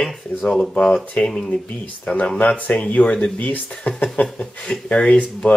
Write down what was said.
Is all about taming the beast, and I'm not saying you are the beast, Aries, but.